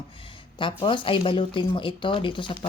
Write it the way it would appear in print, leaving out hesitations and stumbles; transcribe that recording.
Tapos ay balutin mo ito dito sa